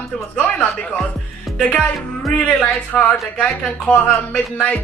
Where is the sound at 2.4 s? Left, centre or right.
Centre.